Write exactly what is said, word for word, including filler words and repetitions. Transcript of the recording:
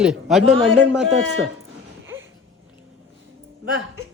ಅಣ್ಣನ ಅಣ್ಣನ್ ಮಾತಾಡ್ಸು. ಬಾ.